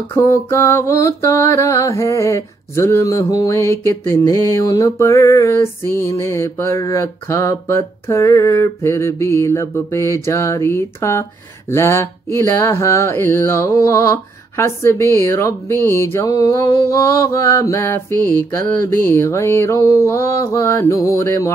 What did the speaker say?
आँखों का वो तारा है, जुल्म हुए कितने उन पर, सीने पर रखा पत्थर, फिर भी लब पे जारी था। ला इलाहा इल्लल्लाह हस्बी रब्बी जल्लल्लाह मा फी कल्बी गैरुल्लाह नूर।